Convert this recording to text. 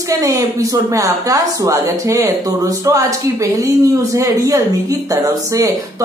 के नए एपिसोड में आपका स्वागत है। तो दोस्तों आज की पहली न्यूज है Realme की तरफ से। तो